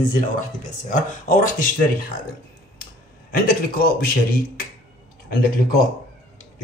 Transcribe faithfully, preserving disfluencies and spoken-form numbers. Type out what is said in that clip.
منزل أو راح تبيع سيارة أو راح تشتري حاجة. عندك لقاء بشريك، عندك لقاء.